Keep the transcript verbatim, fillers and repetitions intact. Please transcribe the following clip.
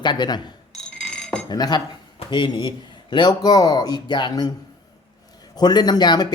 กัดไว้หน่อย เห็นไหมครับเทหนีแล้วก็อีกอย่างหนึ่ง คนเล่นน้ำยาไม่เป็น